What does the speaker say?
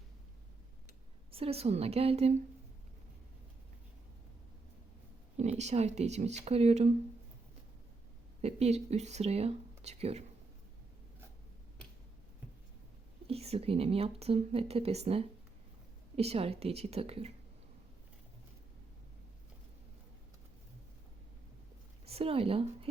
Sıra sonuna geldim. Yine işaretleyicimi çıkarıyorum ve bir üst sıraya çıkıyorum. İlk sık iğnemi yaptım ve tepesine işaretleyiciyi takıyorum. Sırayla.